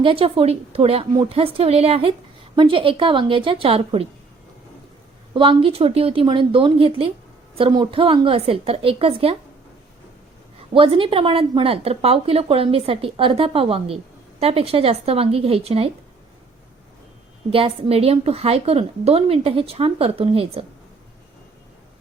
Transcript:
वांग्याच्या फोडी थोड्या मोठ्याच ठेवलेल्या आहेत, म्हणजे एका वांग्याच्या 4 फोडी. वांगी छोटी होती म्हणून 2 घेतली. जर मोठं वांग असेल तर एकच घ्या. वजनी प्रमाणात म्हणाल तर पाव किलो कोळंबीसाठी अर्धा पाव वांगी, त्यापेक्षा जास्त वांगी घ्यायची नाहीत. Gas medium to हाय करून 2 मिनिटं हे छान परतून घ्यायचं.